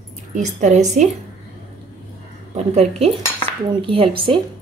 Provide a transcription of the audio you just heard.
इस तरह से ओपन करके स्पून की हेल्प से।